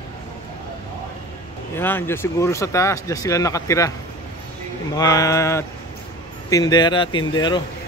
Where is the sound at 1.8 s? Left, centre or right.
Centre.